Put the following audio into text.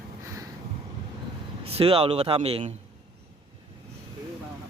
ซื้อเอาหรือว่าทำเอง ซื้อมาครับ